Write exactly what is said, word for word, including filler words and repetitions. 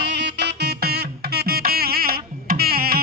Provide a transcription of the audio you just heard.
(no speech)